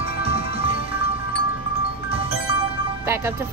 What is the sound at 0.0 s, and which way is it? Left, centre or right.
Music, centre.